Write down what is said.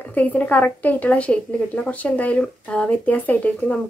ഫേസിന് correct ആയിട്ടുള്ള ഷേപ്പിൽ കിട്ടില്ല, കുറച്ച് എന്തായാലും വ്യത്യാസമായിട്ടായിരിക്കും നമുക്ക്.